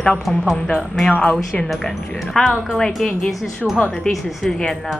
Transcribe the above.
到蓬蓬的，没有凹陷的感觉了。Hello，各位，今天已经是术后的第14天了。